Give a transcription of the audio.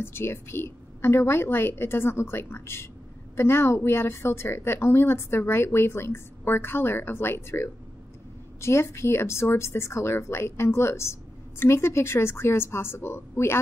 With GFP. Under white light, it doesn't look like much. But now we add a filter that only lets the right wavelength, or color, of light through. GFP absorbs this color of light and glows. To make the picture as clear as possible, we add